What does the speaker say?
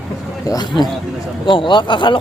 Oh, akala.